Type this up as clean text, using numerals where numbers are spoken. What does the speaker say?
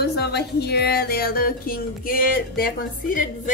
Over here, they are looking good. They are considered.